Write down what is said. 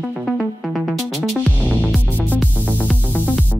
(no speech)